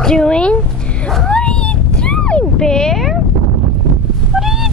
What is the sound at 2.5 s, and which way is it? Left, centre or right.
Speech, centre.